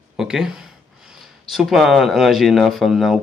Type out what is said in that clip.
Ok. Si w pran ranje nan fanm nan.